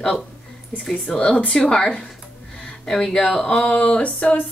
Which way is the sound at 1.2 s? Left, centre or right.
Left.